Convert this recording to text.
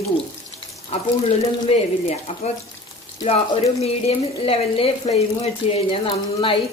പോവും. അപ്പോൾ ഉള്ളിലൊന്നും വേവില്ല. അപ്പോൾ ഒരു മീഡിയം ലെവലിൽ ഫ്ലെയിം വെച്ച് കഴിഞ്ഞാൽ നന്നായി.